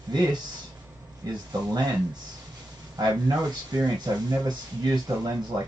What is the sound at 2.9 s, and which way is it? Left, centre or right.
Speech, right.